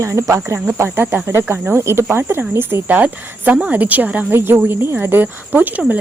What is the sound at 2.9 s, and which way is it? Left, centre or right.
Speech, right.